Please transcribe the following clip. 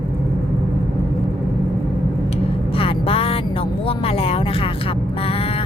ผ่านบ้านหนองม่วงมาแล้วนะคะ ขับมา